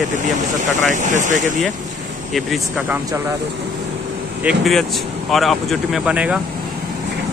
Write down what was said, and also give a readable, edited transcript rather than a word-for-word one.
Delhi Amritsar Katra expressway के लिए ये ब्रिज का काम चल रहा है दोस्तों। एक ब्रिज और अपोजिट में बनेगा।